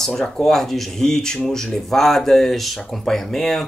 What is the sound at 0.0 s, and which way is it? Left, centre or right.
Speech, centre.